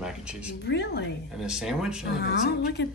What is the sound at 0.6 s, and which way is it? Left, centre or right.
Speech, left.